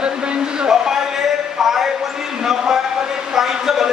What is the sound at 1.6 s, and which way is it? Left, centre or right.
A man's voice, centre.